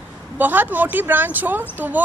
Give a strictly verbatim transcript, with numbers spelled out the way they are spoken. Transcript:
बहुत मोटी ब्रांच हो तो वो।